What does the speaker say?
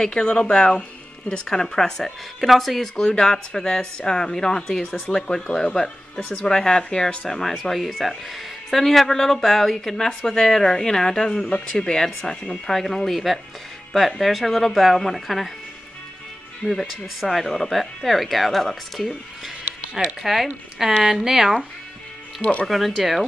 Take your little bow and just kind of press it. You can also use glue dots for this. You don't have to use this liquid glue, but this is what I have here, so I might as well use that. So then you have her little bow. You can mess with it, or, you know, it doesn't look too bad, so I think I'm probably going to leave it. But there's her little bow. I'm going to kind of move it to the side a little bit. There we go. That looks cute. Okay, and now what we're going to do